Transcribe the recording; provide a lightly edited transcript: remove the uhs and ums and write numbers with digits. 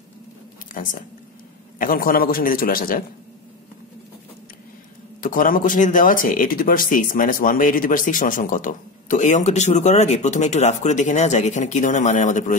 Answer. এখন খ নম্বর কোশ্চেনটিতে চলে আসা যাক। তো খ নম্বর কোশ্চেনটিতে দেওয়া আছে a to the power 6 minus 1 by a to the power 6 সমান কত। তো এই অঙ্কটি শুরু করার আগে প্রথমে একটু রাফ করে দেখে নেওয়া যাক এখানে কি ধরনের মানের আমাদের প্রয়োজন।